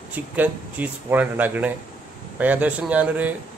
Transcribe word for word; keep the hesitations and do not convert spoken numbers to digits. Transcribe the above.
Chicken cheese പോളായിട്ട് ഉണ്ടാക്കണേ. അപ്പോൾ ഏകദേശം ഞാനൊരു